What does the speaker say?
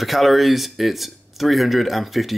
For calories, it's 350